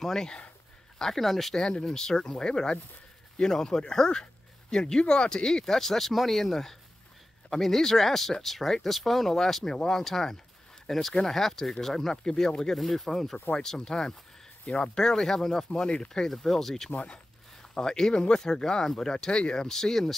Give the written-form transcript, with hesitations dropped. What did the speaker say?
Money. I can understand it in a certain way, but you know, but her, you know, you go out to eat, that's money in the, I mean, these are assets, right? This phone will last me a long time, and it's going to have to, because I'm not going to be able to get a new phone for quite some time. You know, I barely have enough money to pay the bills each month, even with her gone. But I tell you, I'm seeing the